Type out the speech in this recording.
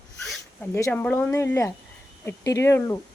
വലിയ ശമ്പളമൊന്നുമില്ല, 8 രൂപയേ ഉള്ളൂ.